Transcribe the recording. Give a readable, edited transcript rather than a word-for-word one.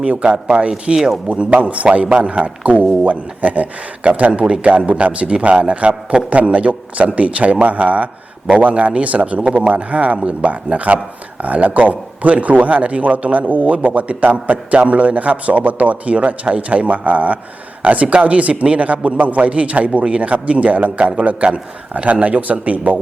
มีโอกาสไปเที่ยวบุญบั้งไฟบ้านหาดกวน กับท่านผู้ริการบุญธรรมสิทธิภานะครับ พบท่านนายกสันติชัยมหา บอกว่างานนี้สนับสนุนก็ประมาณ 50,000 บาทนะครับแล้วก็เพื่อนครู 5 นาทีของเราตรงนั้นโอ้ยบอกว่าติดตามประจำเลยนะครับสอบตธีระชัยชัยมหา19 20 นี้นะครับบุญบั้งไฟที่ชัยบุรีนะครับยิ่งใหญ่อลังการก็แล้วกันท่านนายกสันติบอก